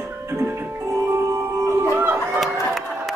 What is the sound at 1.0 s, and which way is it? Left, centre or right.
Music, right.